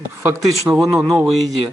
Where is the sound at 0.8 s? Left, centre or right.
Centre.